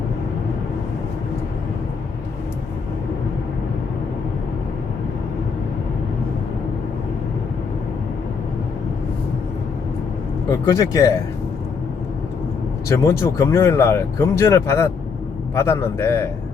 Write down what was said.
엊그저께 저번 주 금요일 날 검진을 받았는데.